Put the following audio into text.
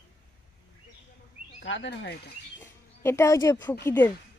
কাদের হয় এটা? এটা ওই যে ফুকিদের।